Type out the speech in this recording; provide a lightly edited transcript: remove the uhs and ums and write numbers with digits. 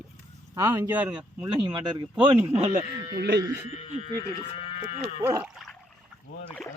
இங்கே பாருங்க, முள்ளங்கி மாட்டை இருக்கு. போ நீ முதல்ல முள்ளங்கி பீட்ரூட் போடா.